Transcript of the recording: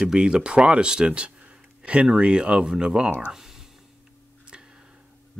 To be the Protestant Henry of Navarre.